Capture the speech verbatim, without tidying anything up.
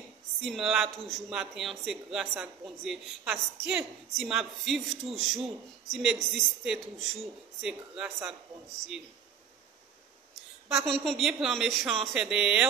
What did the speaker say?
Si m la toujou maten, se gras ak Bondye. Paske si m ap viv toujou, si m egziste toujou, se gras ak Bondye. Pa konn konbyen plan mechan fè dèyè.